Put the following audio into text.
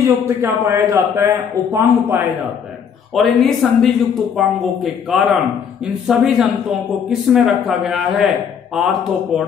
युक्त क्या पाया जाता है? उपांग पाया जाता है। और इन्हीं संधि युक्त उपांगों के कारण इन सभी जंतुओं को किस में रखा गया है? आर्थ्रोपोडा।